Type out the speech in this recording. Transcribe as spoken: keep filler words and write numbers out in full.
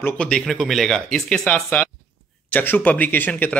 लोग को देखने को मिलेगा। इसके साथ साथ चक्षु पब्लिकेशन की तरफ।